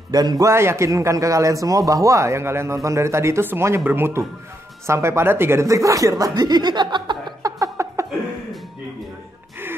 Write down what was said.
Dan gue yakinkan ke kalian semua bahwa yang kalian tonton dari tadi itu semuanya bermutu. Sampai pada 3 detik terakhir tadi.